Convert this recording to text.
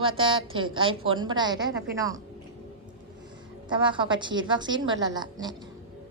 ว่าแต่ถืกไอฝนบ่ได้เด้อนะพี่น้อง แต่ว่าเขาก็ฉีดวัคซีนเบิดแล้วล่ะเนี่ย